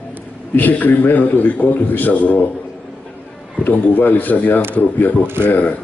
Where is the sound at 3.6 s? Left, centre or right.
Left.